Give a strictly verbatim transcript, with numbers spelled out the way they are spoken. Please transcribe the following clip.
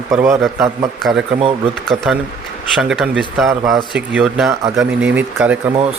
પર્વ, રચનાત્મક કાર્યક્રમો, વૃત્તકથન, સંગઠન વિસ્તાર, વાર્ષિક યોજના, આગામી નિયમિત કાર્યક્રમો.